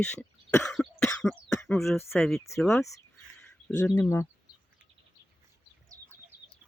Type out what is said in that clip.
Вже все відцвілась, вже нема.